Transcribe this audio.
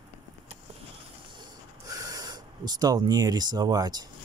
Устал не рисовать.